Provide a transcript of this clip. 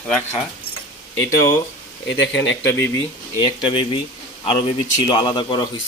রাখা। এটাও এই দেখেন একটা বেবি, এই একটা বেবি, আরও বেবি ছিল, আলাদা করা হয়েছে।